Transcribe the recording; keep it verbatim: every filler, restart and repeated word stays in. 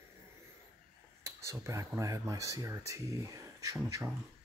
So back when I had my C R T Trinitron,